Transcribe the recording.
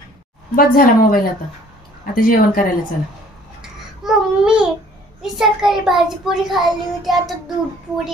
बस झाला मोबाईल आता. आता जेवण करायला चला. मम्मी, मी सकाळी भाजीपुरी खाल्ली होती, आता दूधपुरी.